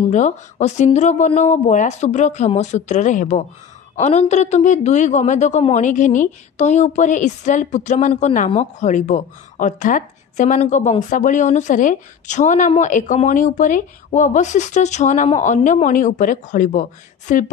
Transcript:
ଧୂମ୍ର ଓ ସିନ୍ଦୂରବର୍ଣ୍ଣ ଓ ବଳା ଶୁଭ୍ର କ୍ଷମ ସୂତ୍ରରେ ହେବ। ଅନନ୍ତର ତୁମ୍ଭେ ଦୁଇ ଗୋମେଦକ ମଣି ଘେନି ତହିଁ ଉପରେ ଇସ୍ରାଏଲ ପୁତ୍ରମାନଙ୍କ ନାମ ଖୋଳିବ, ଅର୍ଥାତ୍ ସେମାନଙ୍କ ବଂଶାବଳୀ ଅନୁସାରେ ଛଅ ନାମ ଏକ ମଣି ଉପରେ ଓ ଅବଶିଷ୍ଟ ଛଅ ନାମ ଅନ୍ୟ ମଣି ଉପରେ ଖୋଳିବ। ଶିଳ୍ପ।